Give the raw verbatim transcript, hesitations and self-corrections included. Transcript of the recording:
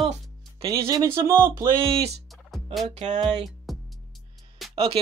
Can you zoom in some more, please? Okay. Okay.